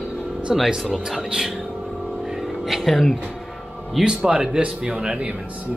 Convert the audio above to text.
It's a nice little touch. And you spotted this, Fiona. I didn't even see